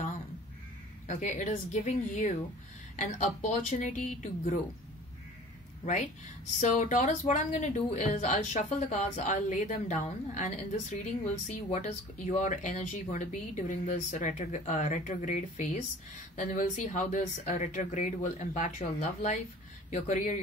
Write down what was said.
Down. Okay, it is giving you an opportunity to grow, right? So Taurus, what I'm going to do is I'll shuffle the cards, I'll lay them down, and in this reading we'll see what is your energy going to be during this retrograde phase. Then we'll see how this retrograde will impact your love life, your career,